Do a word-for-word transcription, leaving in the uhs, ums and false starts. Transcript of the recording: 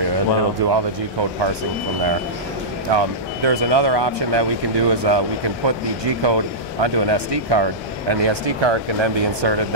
Wow. It'll do all the G-code parsing from there. Um, there's another option that we can do is uh, we can put the G-code onto an S D card, and the S D card can then be inserted.